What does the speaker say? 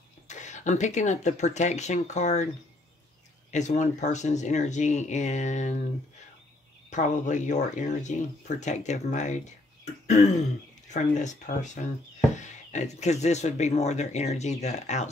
I'm picking up the protection card as one person's energy and probably your energy, protective mode from this person. Because this would be more their energy, the